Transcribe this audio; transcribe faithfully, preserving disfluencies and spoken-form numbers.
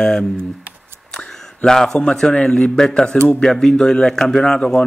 La formazione Libertas Nubia ha vinto il campionato con